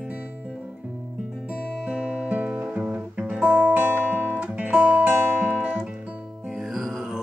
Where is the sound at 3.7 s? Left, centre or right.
Right.